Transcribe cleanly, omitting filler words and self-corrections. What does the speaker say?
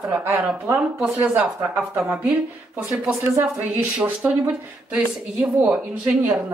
Аэроплан, послезавтра автомобиль, послезавтра еще что-нибудь. То есть его инженерная